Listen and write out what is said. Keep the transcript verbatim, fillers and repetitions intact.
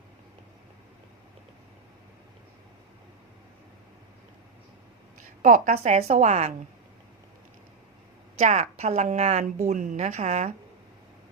เกาะกระแสสว่าง จากพลังงานบุญนะคะ